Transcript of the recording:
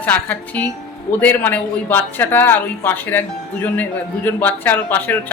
চা খাচ্ছি। ওদের মানে ওই বাচ্চাটা আর ওই পাশের এক দুজন বাচ্চা আর ওই পাশের।